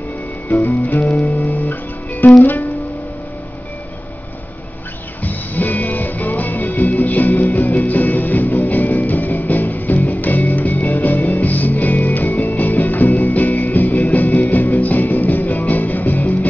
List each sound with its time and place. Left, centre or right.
0.5 s music: left
0.8 s music: left
5.2 s music: left